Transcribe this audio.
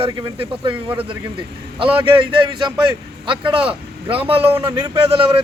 గారికి వినతి పత్రం ఇవ్వడం జరిగింది. అలాగే ఇదే విషయంపై అక్కడ గ్రామాల్లో ఉన్న నిరుపేదలు ఎవరైతే